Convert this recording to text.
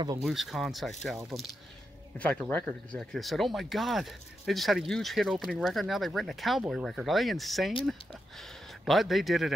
Of a loose concept album. In fact, the record executive said, "Oh my God, they just had a huge hit opening record. Now they've written a cowboy record. Are they insane?" But they did it.